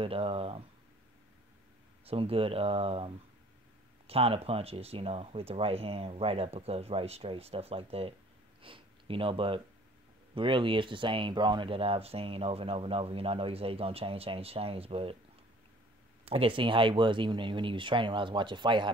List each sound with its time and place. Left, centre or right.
0.0 s speech: right
2.0 s speech: right
4.1 s speech: right
16.3 s speech: right